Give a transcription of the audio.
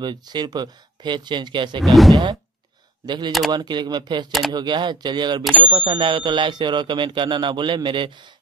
सिर्फ face change कैसे करते हैं। देख लीजिए वन क्लिक में फेस चेंज हो गया है। चलिए अगर वीडियो पसंद आएगा तो लाइक शेयर और कमेंट करना ना भूलें। मेरे।